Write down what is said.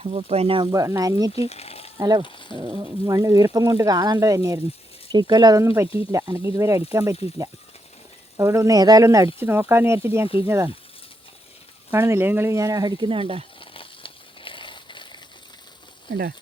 പിന്നെ നനഞ്ഞിട്ട് നല്ല മണ്ണ് ഈർപ്പം കൊണ്ട് കാണേണ്ടത് തന്നെയായിരുന്നു. പക്ഷേ ഇക്കൊല്ലം അതൊന്നും പറ്റിയിട്ടില്ല. എനിക്ക് ഇതുവരെ അടിക്കാൻ പറ്റിയിട്ടില്ല. അതുകൊണ്ട് ഒന്ന് ഏതായാലും ഒന്ന് അടിച്ച് നോക്കാമെന്ന് വിചാരിച്ചിട്ട് ഞാൻ കിഴിഞ്ഞതാണ്. കാണുന്നില്ലേ നിങ്ങൾ ഞാൻ അടിക്കുന്നത് കണ്ടോ? കണ്ടോ?